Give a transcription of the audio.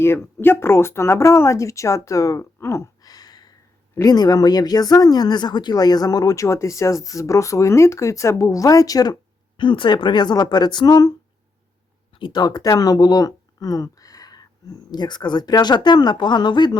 Я просто набрала, дівчат, ну, ліниве моє в'язання, не захотіла я заморочуватися з бросовою ниткою. Це був вечір, це я пров'язала перед сном. І так, темно було, ну, як сказати, пряжа темна, погано видно.